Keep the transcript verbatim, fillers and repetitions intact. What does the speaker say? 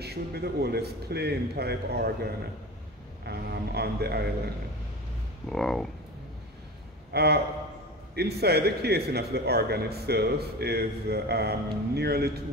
Should be the oldest playing pipe organ um, on the island. Wow. Uh, inside the casing of the organ itself is um, nearly two.